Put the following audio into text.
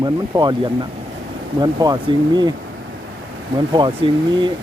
มือนมันพ้อเหรียญน่ะ เหมือนพ้อสิ่งมี